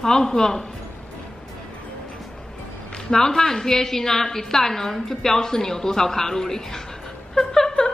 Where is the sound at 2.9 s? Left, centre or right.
Centre.